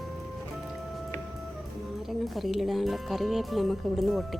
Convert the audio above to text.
നാരങ്ങ കറിയിലിടാനുള്ള കറിവേപ്പില നമുക്ക് ഇവിടുന്ന് പൊട്ടിക്കാം.